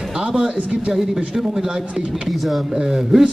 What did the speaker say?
Aber es gibt ja hier die Bestimmung in Leipzig mit dieser Höchst.